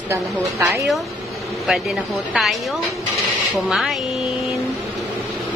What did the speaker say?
Na ho tayo. Pwede na ho tayong kumain.